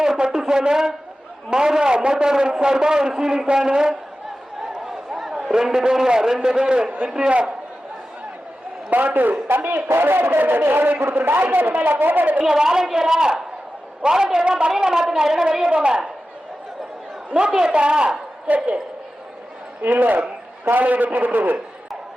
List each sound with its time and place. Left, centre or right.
0.0 s a man's voice: centre
4.9 s a sound: centre
5.6 s a man's voice: centre
8.9 s a man's voice: right
9.9 s a man's voice: right
11.1 s a man's voice: right
12.4 s a man's voice: centre
17.3 s a woman's voice: right
18.4 s a woman's voice: right
19.8 s a man's voice: right